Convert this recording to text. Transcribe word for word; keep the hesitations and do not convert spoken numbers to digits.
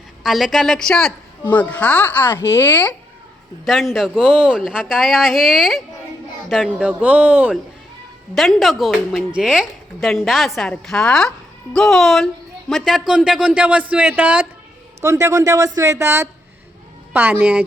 आलं का लक्षात? मग हा आहे दंडगोल. हा काय आहे? दंडगोल. दंडगोल म्हणजे दंडासारखा गोल. मग त्यात कोणत्या कोणत्या वस्तू येतात? कोणत्या कोणत्या वस्तू येतात? पाण्या.